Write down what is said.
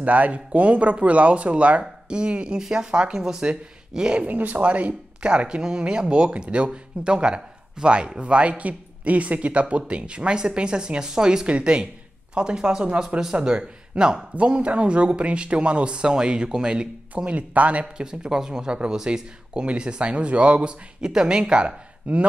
Compra por lá o celular e enfia a faca em você. E aí vende o celular aí, cara, que não meia boca, entendeu? Então, cara, vai que esse aqui tá potente. Mas você pensa assim, é só isso que ele tem? Falta a gente falar sobre o nosso processador. Não, vamos entrar num jogo pra gente ter uma noção aí de como ele tá, né? Porque eu sempre gosto de mostrar pra vocês como ele se sai nos jogos. E também, cara, não